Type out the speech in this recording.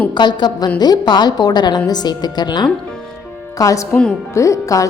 3/4 cup வந்து பால் powder அளந்து சேர்த்துக்கலாம். 1/4 ஸ்பூன் உப்பு, 1/4